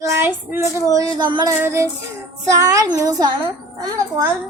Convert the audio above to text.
Guys, ഇന്നത്തെ പോയി നമ്മുടെ ഒരു സാഡ് ന്യൂസാണ്. നമ്മുടെ.